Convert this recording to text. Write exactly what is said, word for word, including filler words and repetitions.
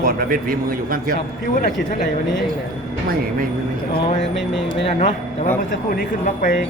ก่อนประเภทฝีมืออยู่ข้างเชือก ครับพี่วุฒิอาชีพเท่าไหร่วันนี้ ไม่ไม่ไม่ไม่ อ๋อไม่ไม่ไม่ไม่นั่นเนาะแต่ว่าเมื่อสักครู่นี้ขึ้นล็อกไป